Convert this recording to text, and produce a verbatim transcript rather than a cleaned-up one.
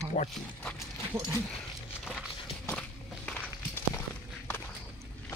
পটি।